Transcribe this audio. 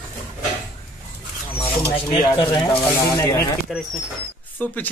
हमारा मछली आज मैरिनेट कर रहे हैं, हल्दी जिंदा वाला आ गया है। मैरिनेट की तरह इसमें। सो।